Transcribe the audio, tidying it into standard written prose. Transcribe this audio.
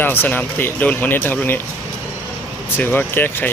เจ้าสนามเตะโดนหัวเน็ตนะครับลูกนี้ ถือว่าแก้ไข